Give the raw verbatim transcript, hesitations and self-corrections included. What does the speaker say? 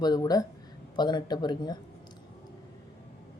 ஒன்பது கூட பதினெட்டு பெருக்குங்க.